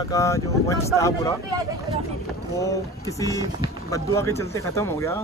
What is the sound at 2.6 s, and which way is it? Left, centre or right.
Speech, centre.